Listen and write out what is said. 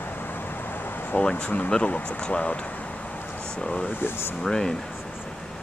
Falling from the middle of the cloud. So they're getting some rain.